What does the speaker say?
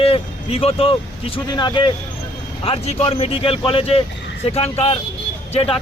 বিগত কিছুদিন আগে আরজিকর মেডিকেল কলেজে সেখানকার যে